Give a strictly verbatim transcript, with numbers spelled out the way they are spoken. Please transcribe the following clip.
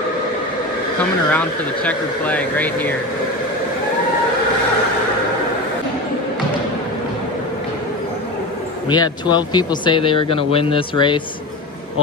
Coming around for the checkered flag right here. We had twelve people say they were gonna win this race.